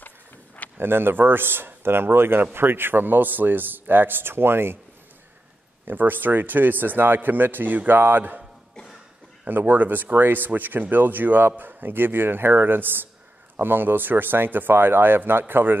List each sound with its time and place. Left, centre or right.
0.7 s speech: right
5.9 s speech: right
9.5 s speech: right